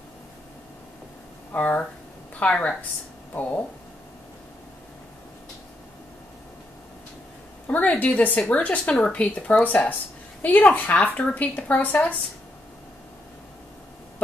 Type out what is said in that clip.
Our Pyrex bowl. And we're going to do this, we're just going to repeat the process. Now you don't have to repeat the process.